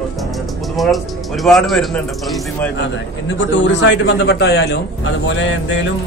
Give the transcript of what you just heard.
പുതുമകൾ ഒരുപാട് വരുന്നുണ്ട് പ്രകൃതിയുമായി. അതെ, ഇന്നിപ്പോ ടൂറിസമായിട്ട് ബന്ധപ്പെട്ടായാലും അതുപോലെ എന്തെങ്കിലും.